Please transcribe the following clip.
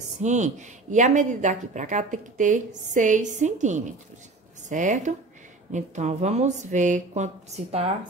Assim, e a medida daqui pra cá tem que ter 6 centímetros, certo? Então, vamos ver quanto se tá.